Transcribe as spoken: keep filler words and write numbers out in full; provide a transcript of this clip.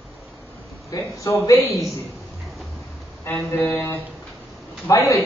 Okay, so very easy. And uh, by the way,